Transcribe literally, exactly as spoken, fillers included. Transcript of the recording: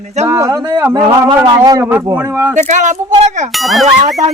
દાડો નહીં, અમે હા, અમારે વાળવાના છીએ, અમારે પોણી વાળા. તે કાલ આપવું પડે કે? અરે આ.